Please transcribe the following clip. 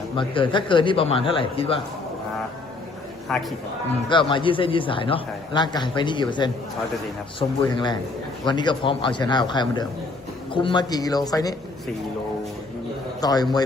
มาเกินถ้าเกินนี่ประมาณเท่าไหร่คิดว่า 5 ขีดครับ ก็มายืดเส้นยืดสายเนาะ ใช่ ร่างกายไฟต์นี้กี่เปอร์เซ็นต์ 100%ครับ สมบูรณ์แข็งแรง วันนี้ก็พร้อมเอาชนะกับใครเหมือนเดิม คุมมากี่กิโลไฟต์นี้ 4 โลนิด ต่อยมวย